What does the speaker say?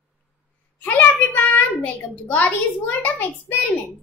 Hello everyone, welcome to Gauri's World of Experiments.